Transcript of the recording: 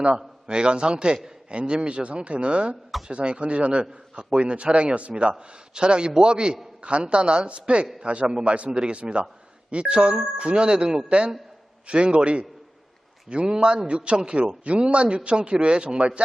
외관 상태, 엔진 미션 상태는 최상의 컨디션을 갖고 있는 차량이었습니다. 차량 이 모하비 간단한 스펙 다시 한번 말씀드리겠습니다. 2009년에 등록된 주행거리 66,000km, 66,000km에 정말